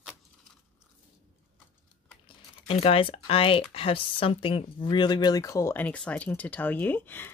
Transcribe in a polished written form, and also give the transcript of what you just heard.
And guys, I have something really, really cool and exciting to tell you.